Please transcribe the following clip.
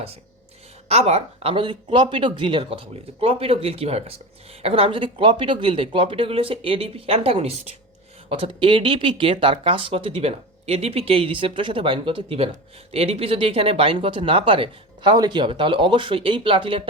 আছে। আবার আমরা যদি ক্লপিডোগ্রিলের কথা বলি, যে ক্লপিডোগ্রিল কীভাবে কাজ করে। এখন আমি যদি ক্লপিডোগ্রিল দিই, ক্লপিডোগ্রিল হচ্ছে এডিপি অ্যান্টাগনিস্ট, অর্থাৎ এডিপিকে তার কাজ করতে দিবে না, এডিপিকে এই রিসেপ্টরের সাথে বাইন্ড করতে দিবে না। তো এডিপি যদি এখানে বাইন্ড করতে না পারে তাহলে কি হবে? তাহলে অবশ্যই এই প্লাটিলেটটা